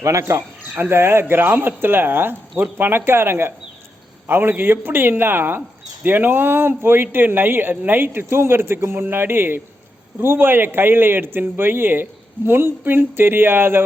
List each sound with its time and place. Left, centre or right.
0.0 s speech: right